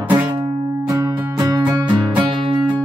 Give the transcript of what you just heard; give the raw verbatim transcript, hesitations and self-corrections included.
(no speech)